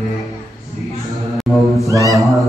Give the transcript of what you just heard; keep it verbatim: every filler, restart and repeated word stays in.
Om Swaha.